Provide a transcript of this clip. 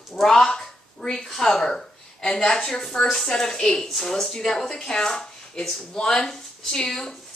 Rock, recover. And that's your first set of 8. So let's do that with a count. It's 1, 2,